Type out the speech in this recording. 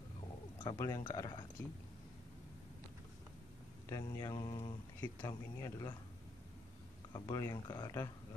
kabel yang ke arah aki, dan yang hitam ini adalah kabel yang ke arah